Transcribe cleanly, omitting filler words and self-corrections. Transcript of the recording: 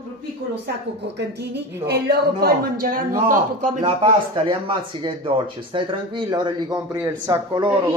Un piccolo sacco croccantini No, e loro no, poi mangeranno no, dopo come la pasta li ammazzi che è dolce, stai tranquilla, ora gli compri il sacco loro.